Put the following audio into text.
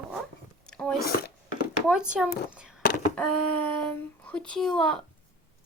Ось. Потім хотіла.